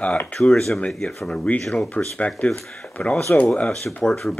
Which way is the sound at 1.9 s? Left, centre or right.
Left.